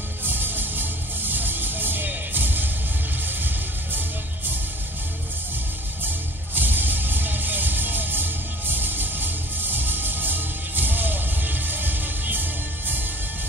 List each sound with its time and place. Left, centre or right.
0.2 s music: right
6.5 s music: right